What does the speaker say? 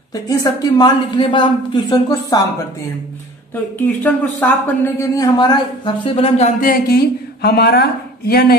तो इन सबकी मान लिखने के बाद हम क्वेश्चन को सॉल्व करते हैं। तो क्वेश्चन को सॉल्व करने के लिए हमारा सबसे पहले हम जानते हैं कि हमारा